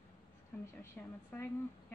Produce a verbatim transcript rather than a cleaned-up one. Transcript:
Das kann ich euch hier einmal zeigen.